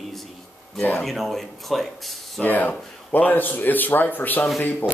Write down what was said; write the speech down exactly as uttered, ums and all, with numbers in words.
Easy. Yeah. You know, it clicks. So, Yeah. Well, it's it's right for some people.